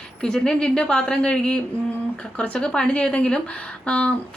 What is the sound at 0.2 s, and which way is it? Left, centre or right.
A woman's voice, centre.